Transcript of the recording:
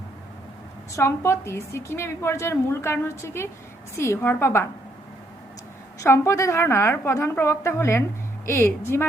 সম্প্রতি সিকিমে বিপর্যয়ের মূল কারণ হচ্ছে কি? সি, হড়পা বান। সম্পদের ধারণার প্রধান প্রবক্তা হলেন এ. জিমা।